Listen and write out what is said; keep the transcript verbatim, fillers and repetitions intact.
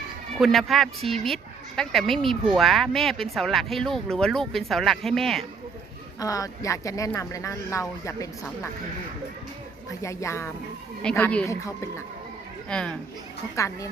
คุณภาพชีวิตตั้งแต่ไม่มีผัวแม่เป็นเสาหลักให้ลูกหรือว่าลูกเป็นเสาหลักให้แม่ เอ่ออยากจะแนะนำเลยนะ เราอย่าเป็นเสาหลักให้ลูกเลย พยายาม ให้เขายืน ดัให้เขาเป็นหลัก อ่า เพราะการเลี้ยง